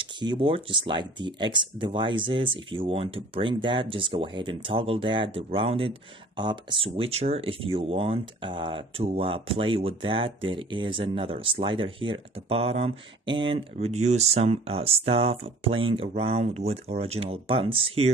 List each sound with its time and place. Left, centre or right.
0.0 s speech: centre